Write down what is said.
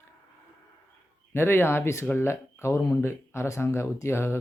நிறைய ஆஃபீஸுகளில் கவர்மெண்ட்டு அரசாங்க உத்தியோக.